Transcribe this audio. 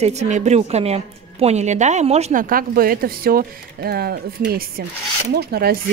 Этими брюками. Поняли, да? И можно как бы это все вместе. Можно разделить.